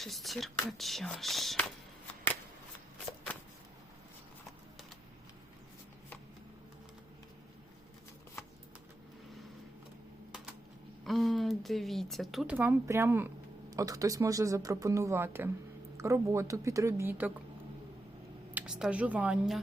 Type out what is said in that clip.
Шестірка чаш. Дивіться, тут вам прям от хтось може запропонувати роботу, підробіток, стажування.